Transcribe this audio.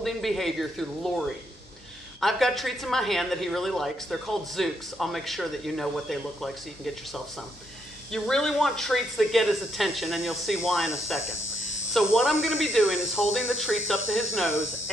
Behavior through luring. I've got treats in my hand that he really likes. They're called Zuke's. I'll make sure that you know what they look like so you can get yourself some. You really want treats that get his attention, and you'll see why in a second. So what I'm going to be doing is holding the treats up to his nose.